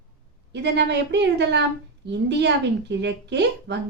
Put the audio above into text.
இதை நாம எப்படி எழுதலாம்? இந்தியாவின் கிழக்கே.